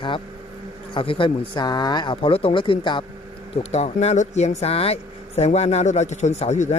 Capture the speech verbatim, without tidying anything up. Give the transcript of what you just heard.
ครับ เอาค่อยๆหมุนซ้ายเอาพอรถตรงแล้วคืนกลับ ถูกต้องหน้ารถเอียงซ้าย แสดงว่าหน้ารถเราจะชนเสาที่อยู่ด้าน